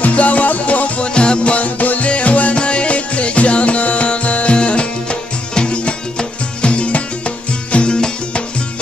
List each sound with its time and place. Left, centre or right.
0.0 s music: left